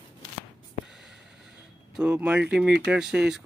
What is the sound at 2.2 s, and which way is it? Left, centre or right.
Speech, centre.